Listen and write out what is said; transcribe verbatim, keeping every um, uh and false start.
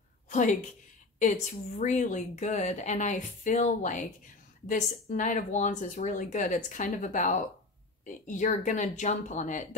Like, it's really good. And I feel like this Knight of Wands is really good. It's kind of about you're gonna jump on it.